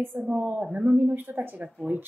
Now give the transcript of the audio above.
その生身の人たちがこう生き